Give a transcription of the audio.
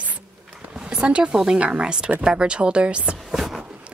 A center folding armrest with beverage holders.